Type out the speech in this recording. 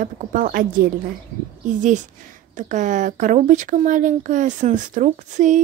Я покупал отдельно. И здесь такая коробочка маленькая с инструкцией.